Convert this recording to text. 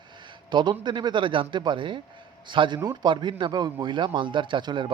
তদন্তে নেমে তারা জানতে পারে সাজনুর পারভিন নামে ওই মহিলা মালদার চাঁচলের।